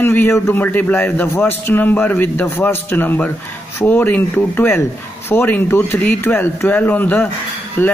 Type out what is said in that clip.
We have to multiply the first number with the first number. 4 into 12, 4 into 3, 12, 12 on the